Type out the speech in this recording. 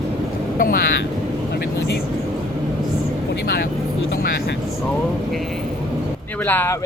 ต้องมา มันเป็นเมืองที่ คนที่มาแล้วคือต้องมา โอเค เนี่ยเวลา